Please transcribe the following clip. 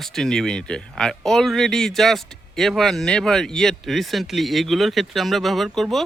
ইনডিফিনিটে। আর already, just, ever, never, yet, recently এগুলোর ক্ষেত্রে আমরা ব্যবহার করব।